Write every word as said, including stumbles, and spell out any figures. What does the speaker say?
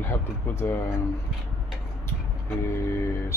Have to put the, the.